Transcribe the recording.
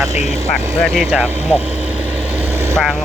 ตีปั่นเพื่อที่จะหมก ฟาง